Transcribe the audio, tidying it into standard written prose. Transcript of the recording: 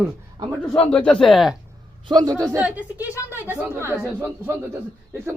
আমার তো সন্দেহ হইতেছে, সন্দেহ হইতেছে। সন্দেহ হইতেছে? কি সন্দেহ হইতেছে তোমার? সন্দেহ হইতেছে, সন্দেহ হইতেছে। একটু।